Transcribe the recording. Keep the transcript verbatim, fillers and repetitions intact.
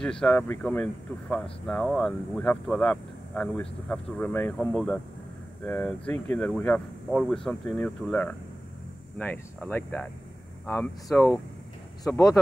Are becoming too fast now, and we have to adapt, and we have to remain humble, that uh, thinking that we have always something new to learn. Nice, I like that. Um, so, so both of